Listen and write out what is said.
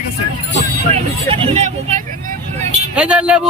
এই যে লেবু।